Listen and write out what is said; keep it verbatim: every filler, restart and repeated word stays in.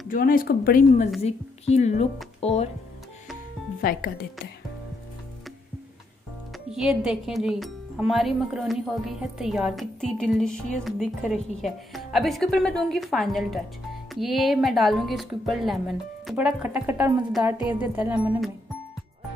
जो ना इसको बड़ी मज़े की लुक और जायका देता है। ये देखें जी, हमारी मकरोनी हो गई है तैयार, कितनी डिलीशियस दिख रही है। अब इसके ऊपर मैं दूंगी फाइनल टच। ये मैं डालूंगी इसके ऊपर लेमन, बड़ा खट्टा खट्टा और मज़ेदार टेस्ट देता है लेमन हमें।